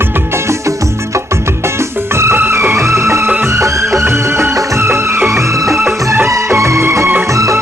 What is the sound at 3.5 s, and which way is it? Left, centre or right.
Music of bollywood, right.